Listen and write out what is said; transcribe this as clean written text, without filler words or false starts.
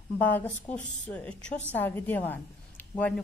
باغس کُس چھُ سَگ دِوان؟ گۄڈٕنیُک۔